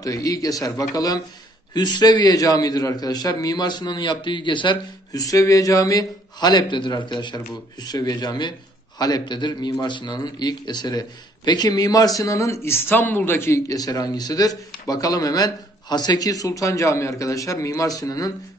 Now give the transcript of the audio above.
İlk eser bakalım. Hüsreviye Camii'dir arkadaşlar. Mimar Sinan'ın yaptığı ilk eser Hüsreviye Camii Halep'tedir arkadaşlar bu. Hüsreviye Camii Halep'tedir. Mimar Sinan'ın ilk eseri. Peki Mimar Sinan'ın İstanbul'daki ilk eseri hangisidir? Bakalım hemen. Haseki Sultan Camii arkadaşlar. Mimar Sinan'ın